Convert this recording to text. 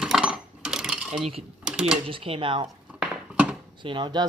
And you can hear it just came out. So, you know, it does.